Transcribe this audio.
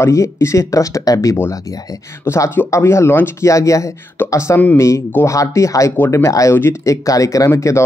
और ये इसे ट्रस्ट ऐप भी बोला गया है। तो साथियों अब यह लॉन्च किया गया है। तो असम में गुवाहाटी हाई कोर्ट में आयोजित एक कार्यक्रम के